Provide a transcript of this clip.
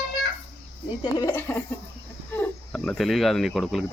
నీ తెలివే. అన్న తెలివి కాదు, నీ కొడుకులకి.